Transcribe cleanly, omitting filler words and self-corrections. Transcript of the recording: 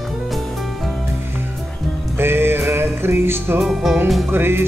Per Cristo, con Cristo.